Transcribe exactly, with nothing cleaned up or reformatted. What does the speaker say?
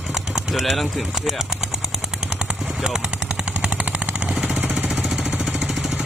ตัวแล้วต้องถึงเชือก จม